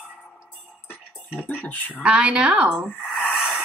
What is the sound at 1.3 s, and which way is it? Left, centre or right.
Speech, left.